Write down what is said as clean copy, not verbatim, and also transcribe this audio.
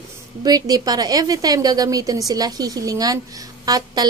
Birthday para every time gagamitin sila, hihilingan at talaga.